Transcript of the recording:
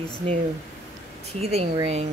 These new teething rings.